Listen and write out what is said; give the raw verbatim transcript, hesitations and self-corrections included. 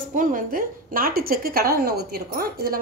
Spoon வந்து நாட்டு செக்கு கடலை எண்ணெய் ஊற்றிருக்கோம். இதில்.